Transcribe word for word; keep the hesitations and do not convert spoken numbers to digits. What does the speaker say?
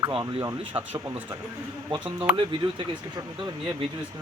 Only only সাতশো পঞ্চাশ টাকা। পছন্দ হলে ভিডিও থেকে স্ক্রিনশট নিতে হবে, নিয়ে ভিডিও স্ক্রিন।